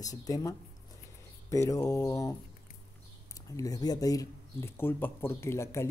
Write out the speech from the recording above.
Ese tema, pero les voy a pedir disculpas porque la calidad.